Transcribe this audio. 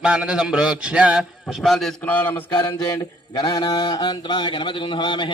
ఆనంద సంప్రోక్ష్య పుష్పాలు తీసుకున్న నమస్కారం చేయండి. గణానాంత్వా గణపతి హవామహే.